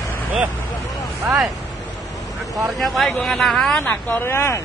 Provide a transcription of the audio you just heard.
Pai. Aktornya, Pai, gua nggak nahan aktornya.